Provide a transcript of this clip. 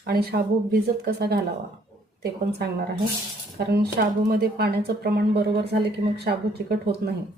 आणि शाबू भिजत कसा घालावा ते पण सांगणार आहे, कारण शाबूमध्ये पाण्याचं प्रमाण बरोबर झालं की मग शाबू चिकट होत नाही.